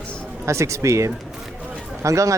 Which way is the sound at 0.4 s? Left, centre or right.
Right.